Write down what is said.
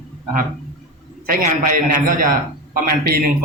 นะครับ ใช้งานไปนานก็จะประมาณปีหนึ่ง